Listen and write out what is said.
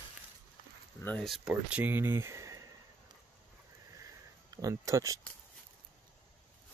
Nice Borghini. Untouched.